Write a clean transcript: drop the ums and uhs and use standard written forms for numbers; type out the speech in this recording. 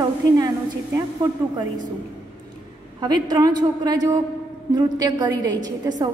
સૌથી નાનું છે ત્યાં ખોટું કરીશું. હવે ત્રણ છોકરા જો નૃત્ય કરી રહી છે તો.